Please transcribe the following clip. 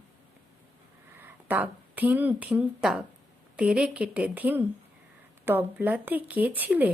তাক ধিন ধিন তাক তেরে কেটে ধিন, তবলাতে কে ছিলেন?